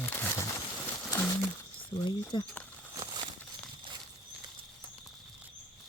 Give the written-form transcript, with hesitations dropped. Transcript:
ครับผม สวยอยู่จ้ะ